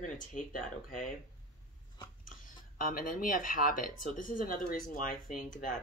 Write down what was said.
You're going to take that, okay? And then we have habit. So this is another reason why I think that